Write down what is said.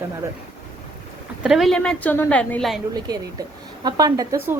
അത്ര വലിയ മെച്ചമൊന്നും ഉണ്ടായിരുന്നില്ല അതിന്റെ ഉള്ളിൽ കയറിയിട്ട്. ആ പണ്ടത്തെ.